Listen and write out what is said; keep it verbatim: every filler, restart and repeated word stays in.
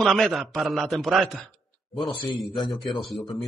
Una meta para la temporada esta? Bueno, sí, este año quiero, si Dios permite.